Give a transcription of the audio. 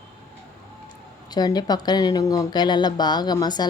చూడండి, పక్కన నేను వంకాయలల్లో బాగా మసాలా.